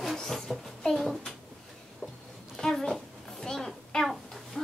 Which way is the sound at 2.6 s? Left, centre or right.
Centre.